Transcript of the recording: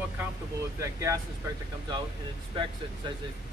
More comfortable if that gas inspector comes out and inspects it and says it.